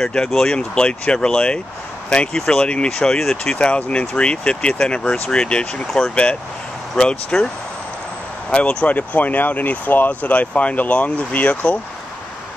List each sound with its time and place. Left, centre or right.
0.3 s speech: centre
0.6 s speech: left
3.2 s speech: centre
3.5 s speech: left
8.5 s speech: centre
8.8 s speech: left